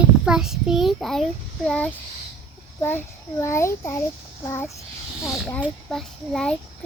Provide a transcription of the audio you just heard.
পাশ pink, আরেক পাশ white, আরেক পাশ light.